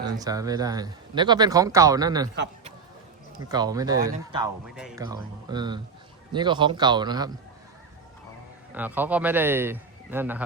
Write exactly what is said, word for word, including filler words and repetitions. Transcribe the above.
ใช้ไม่ได้นี่ก็เป็นของเก่านั่นน่ะ ครับ เก่าไม่ได้ อันนั้นเก่าไม่ได้ เก่าเออนี่ก็ของเก่านะครับ อ่าเขาก็ไม่ได้นั่นนะครับ